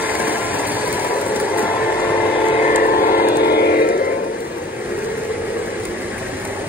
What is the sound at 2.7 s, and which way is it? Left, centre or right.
Vehicle, left.